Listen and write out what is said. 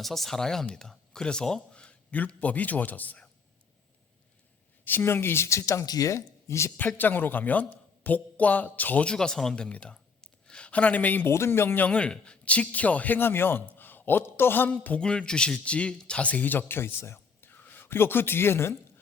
살아야 합니다. 그래서 율법이 주어졌어요. 신명기 27장 뒤에 28장으로 가면 복과 저주가 선언됩니다. 하나님의 이 모든 명령을 지켜 행하면 어떠한 복을 주실지 자세히 적혀 있어요. 그리고 그 뒤에는